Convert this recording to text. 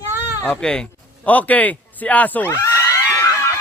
Okay. Okay, si Aso.